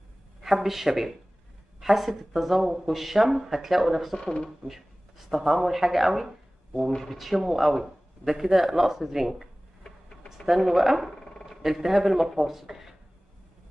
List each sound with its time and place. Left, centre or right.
0.4 s a man's voice: centre